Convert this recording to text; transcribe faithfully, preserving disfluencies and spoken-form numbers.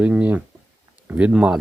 Від.